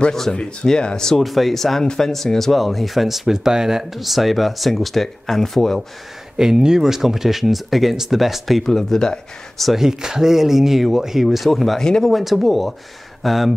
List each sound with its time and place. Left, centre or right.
0.3 s speech: centre
1.2 s speech: centre
6.3 s speech: centre
9.7 s speech: centre